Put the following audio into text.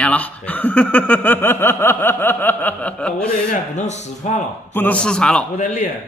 了。对。我这一代不能失传了，不能失传了。我得练。